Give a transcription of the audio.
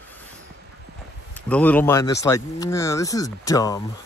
The little mind that's like, no, this is dumb.